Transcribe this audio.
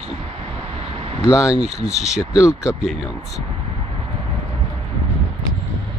Dla nich liczy się tylko pieniądz.